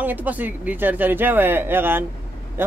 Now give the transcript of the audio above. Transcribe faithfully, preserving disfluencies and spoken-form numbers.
Itu pasti dicari-cari cewek, ya kan? Yang